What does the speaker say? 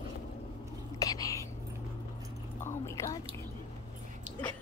Kevin. Oh my God, Kevin.